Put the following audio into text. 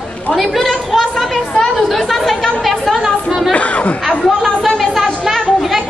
On est plus de 300 personnes ou 250 personnes en ce moment à vouloir lancer un message clair aux Grecs.